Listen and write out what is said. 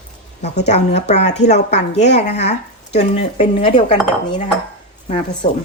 เราก็จะเอาเนื้อปลาที่เราปั่นแยกนะคะ จนเป็นเนื้อเดียวกันแบบนี้นะคะ มาผสม